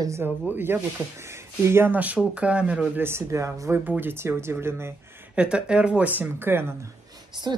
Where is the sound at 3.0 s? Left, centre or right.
Right.